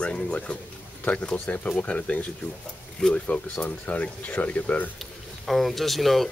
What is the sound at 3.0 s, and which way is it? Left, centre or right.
Speech, left.